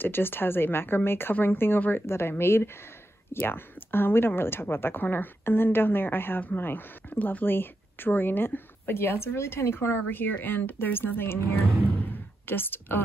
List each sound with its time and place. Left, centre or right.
0.0 s a woman's voice: left
2.0 s a woman's voice: left